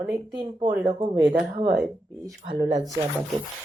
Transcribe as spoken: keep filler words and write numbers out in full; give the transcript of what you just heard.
অনেক দিন পর এরকম ওয়েদার হওয়ায় বেশ ভালো লাগছে আমাদের।